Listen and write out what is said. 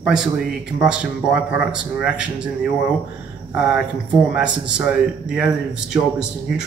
Basically, combustion byproducts and reactions in the oil can form acids, so the additive's job is to neutralize.